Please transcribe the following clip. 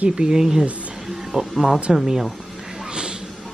Keep eating his Malt-O-Meal.